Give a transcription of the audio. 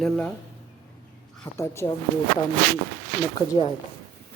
आपल्याला हाताच्या बोटांनी नखं जे आहेत.